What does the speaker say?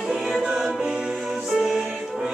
Hear the music.